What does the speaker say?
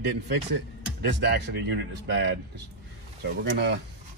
Didn't fix it. This is actually the unit that's bad. So we're gonna